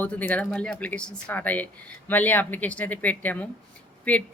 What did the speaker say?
అవుతుంది కదా, మళ్ళీ అప్లికేషన్ స్టార్ట్ అయ్యాయి. మళ్ళీ అప్లికేషన్ అయితే పెట్టాము. పెట్టి.